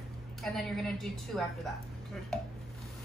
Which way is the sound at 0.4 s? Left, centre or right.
Centre.